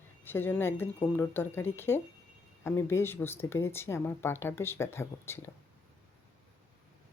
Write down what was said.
সেজন্য একদিন কুমড়োর তরকারি খেয়ে আমি বেশ বুঝতে পেরেছি আমার পাটা বেশ ব্যথা করছিল।